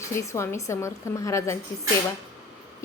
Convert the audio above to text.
श्री स्वामी समर्थ महाराजांची सेवा.